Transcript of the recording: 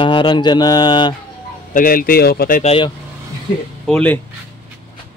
Harang dyan na taga LTO, patay tayo. Huli.